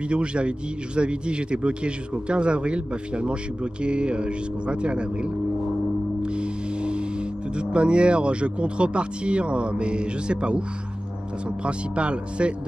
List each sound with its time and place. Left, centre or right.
0.1 s a man's voice: right
6.2 s music: right
7.5 s a man's voice: right
11.6 s a man's voice: right